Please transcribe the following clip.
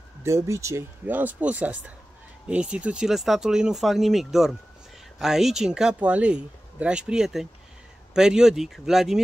De obicei, eu am spus asta. Instituțiile statului nu fac nimic, dorm. Aici, în capul aleii, dragi prieteni, periodic, Vladimir